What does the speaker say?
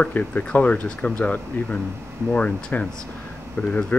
It, the color just comes out even more intense, but it has very